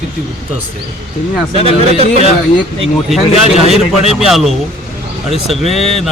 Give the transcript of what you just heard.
ती गुप्त असते. त्यांनी असं म्हणलं की एक मोठ्या इतक्या जाहीरपणे मी आलो आणि सगळे.